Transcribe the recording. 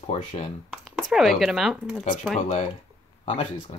Portion. It's probably a good amount at this point. Chipotle. I'm actually just going to